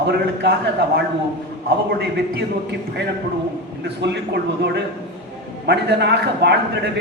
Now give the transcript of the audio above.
அவர்களுக்காக அந்த வாழ்வோம், அவர்களுடைய வெற்றியை நோக்கி பயணப்படுவோம் என்று சொல்லிக் கொள்வதோடு, மனிதனாக வாழ்ந்திடவே.